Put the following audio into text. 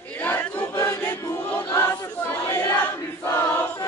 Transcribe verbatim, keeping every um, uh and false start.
Et la tourbe des bourreaux grâce, soyez la plus forte.